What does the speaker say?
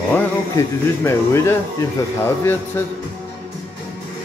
Ja, okay, das ist mein Alter, den verkaufe ich jetzt.